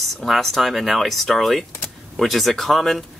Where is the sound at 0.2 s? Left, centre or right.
Centre.